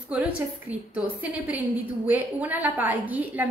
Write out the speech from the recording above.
C'è scritto: se ne prendi due, una la paghi la